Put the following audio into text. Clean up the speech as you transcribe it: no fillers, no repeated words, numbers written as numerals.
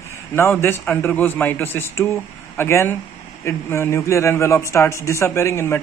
Now this undergoes mitosis 2. Again, nuclear envelope starts disappearing in